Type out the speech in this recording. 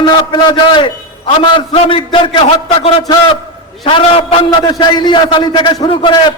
প্লাজায় আমার শ্রমিকদেরকে হত্যা করেছে। সারা বাংলাদেশে ইলিয়াস আলী থেকে শুরু করে।